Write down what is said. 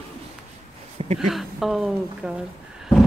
Oh God.